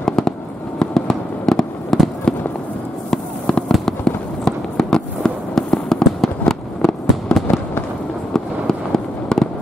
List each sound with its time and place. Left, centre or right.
0.0 s fireworks: centre
3.1 s fireworks: left